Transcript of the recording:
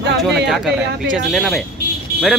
पीछे होना क्या कर रहा है, पीछे से लेना भाई। मैडम।